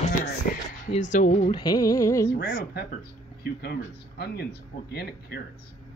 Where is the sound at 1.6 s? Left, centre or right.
Centre.